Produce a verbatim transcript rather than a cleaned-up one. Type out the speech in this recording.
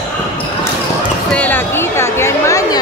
Se la quita, aquí hay maña.